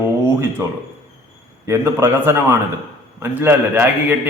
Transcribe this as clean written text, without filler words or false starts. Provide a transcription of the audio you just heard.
ഊഹിച്ചോളൂ. എന്ത് പ്രഹസനമാണിത്, മനസ്സിലായില്ലേ? രാഖി കെട്ടി.